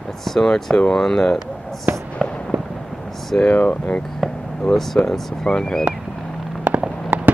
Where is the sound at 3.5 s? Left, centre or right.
Left.